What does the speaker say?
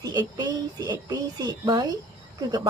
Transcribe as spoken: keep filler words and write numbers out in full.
C H ពីរ C H ពីរ C H បី គឺកាប